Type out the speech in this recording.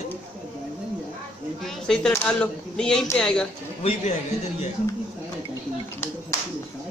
सही तरह डाल लो, नहीं यहीं पे आएगा, वहीं पे आएगा, इधर ही आएगा।